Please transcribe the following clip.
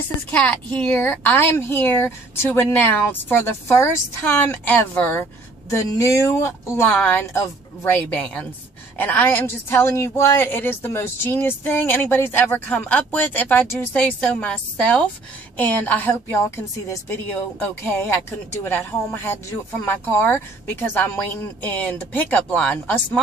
This is Kat here. I am here to announce for the first time ever the new line of Rehbandz. And I am just telling you what, it is the most genius thing anybody's ever come up with, if I do say so myself. And I hope y'all can see this video okay. I couldn't do it at home. I had to do it from my car because I'm waiting in the pickup line. Us